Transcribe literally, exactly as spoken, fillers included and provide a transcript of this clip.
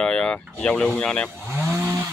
Giao lưu nha anh em.